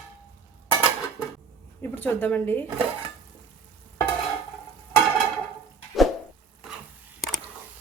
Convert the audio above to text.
ఇప్పుడు చూద్దామండి.